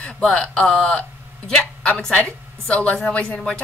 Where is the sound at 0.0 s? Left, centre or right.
Centre.